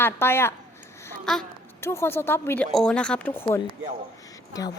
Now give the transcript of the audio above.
ดไปอ่ะ อ่ะ ทุกคน stop วิดีโอนะครับทุกคน เดี๋ยว